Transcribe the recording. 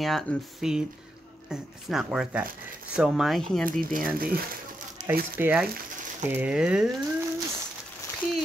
And feet. It's not worth it. So my handy dandy ice bag is P.